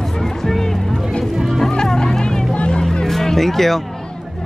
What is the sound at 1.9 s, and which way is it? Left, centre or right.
Music, left.